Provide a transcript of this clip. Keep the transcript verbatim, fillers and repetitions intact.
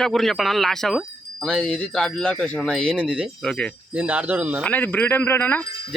Shop గురించి చెప్పండి అన్న, లాస్ట్ షాప్. అన్న, ఇది థర్డ్ లాక్టేషన్ అన్న, ఏనింది ఇది. ఓకే. దీని ఆడదోడు ఉందన్న. అన్న, ఇది బ్రీడ్ ఏం బ్రీడ్ అన్న?